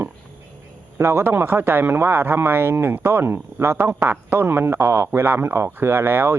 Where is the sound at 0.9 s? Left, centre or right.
Right.